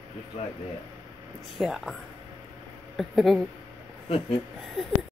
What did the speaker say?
Just like that. Yeah.